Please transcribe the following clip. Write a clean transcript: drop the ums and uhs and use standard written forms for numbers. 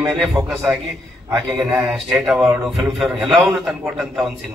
ಮೇಲೆ ಫೋಕಸ್ ಆಗಿ ಆಕೆಗೆ state award, film fair ಎಲ್ಲವನ್ನು ತಂದ್ಕೊಟ್ಟಂತ ಒಂದು ಸಿನಿಮಾ.